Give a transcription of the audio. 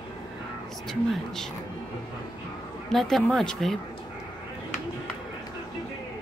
It's too much. Not that much, babe.